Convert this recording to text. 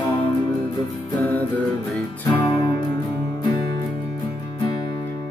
With a feathery tongue.